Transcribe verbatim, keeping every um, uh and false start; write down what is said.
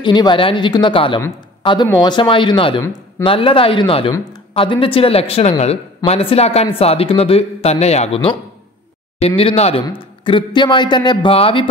ഇനി വരാനിരിക്കുന്ന കാലം അത് മോശമായിരുന്നാലും നല്ലതായിരുന്നാലും അതിൻ്റെ ചില ലക്ഷണങ്ങൾ മനസ്സിലാക്കാൻ സാധിക്കുന്നത് തന്നെയാകുന്നു. എന്നിരുന്നാലും കൃത്യമായി തന്നെ ഭാവി.